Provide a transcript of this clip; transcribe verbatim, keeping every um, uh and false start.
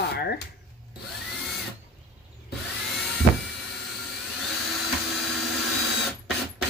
Bar.